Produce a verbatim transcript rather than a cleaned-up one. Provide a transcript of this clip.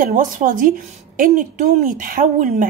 الوصفة دي ان التوم يتحول.